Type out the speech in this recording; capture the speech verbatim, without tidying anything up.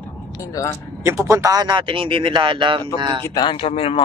Yung pupuntahan natin, hindi nila alam na Pagkikitaan kami ng mga.